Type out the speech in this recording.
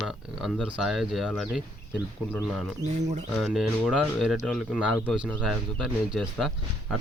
అందరు సహాయం చేయాలని తెలుపుకుంటున్నాను. నేను కూడా వేరే వాళ్ళకి నాకు తోచిన సాయం సుతా నేను చేస్తా.